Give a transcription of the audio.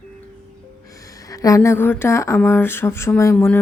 রান্নাঘরটা আমার সবসময় মনের